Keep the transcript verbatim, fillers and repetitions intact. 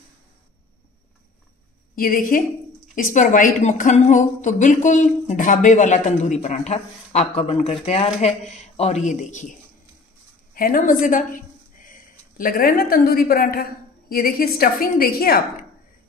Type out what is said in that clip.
ये देखिए, इस पर वाइट मक्खन हो तो बिल्कुल ढाबे वाला तंदूरी पराठा आपका बनकर तैयार है। और ये देखिए, है ना मजेदार लग रहा है ना तंदूरी पराठा। ये देखिए स्टफिंग देखिए आप।